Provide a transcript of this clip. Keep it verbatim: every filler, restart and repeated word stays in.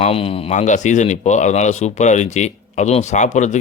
மாங்காய் சீசன் இப்போது, அதனால் சூப்பராக இருந்துச்சு. அதுவும் சாப்பிட்றதுக்கு.